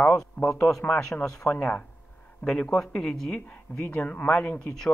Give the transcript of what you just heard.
Baltos mašinos fone. Далеко впереди виден маленький.